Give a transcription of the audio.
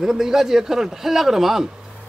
근데 이 가지 역할을 하려 그러면.